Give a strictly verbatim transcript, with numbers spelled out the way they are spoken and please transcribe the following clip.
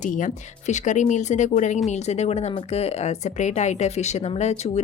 ചെയ്യാം. Fish curry മീൽസിന്റെ കൂടെ അല്ലെങ്കിൽ മീൽസിന്റെ കൂടെ നമുക്ക് സെപ്പറേറ്റ് ആയിട്ട് ഫിഷ് നമ്മൾ ചൂര.